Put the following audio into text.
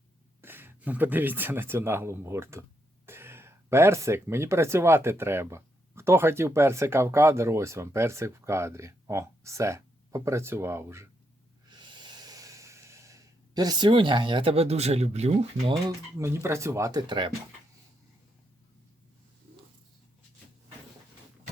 Ну, подивіться на цю наглу морду. Персик, мені працювати треба. Хто хотів персика в кадр, ось вам персик в кадрі. О, все, попрацював уже. Персюня, я тебе дуже люблю, але мені працювати треба.